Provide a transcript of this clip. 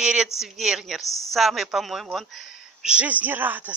Перец Вернер, самый, по-моему, он жизнерадостный.